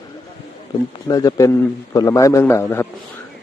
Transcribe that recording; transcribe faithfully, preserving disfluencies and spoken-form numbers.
เป็นน่าจะเป็นผลไม้เมืองหนาวนะครับ